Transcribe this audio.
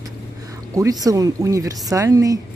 Курица универсальный.